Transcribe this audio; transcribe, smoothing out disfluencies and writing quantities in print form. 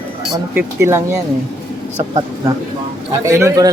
150 lang yan eh. Sapat na. Kakainin ko na.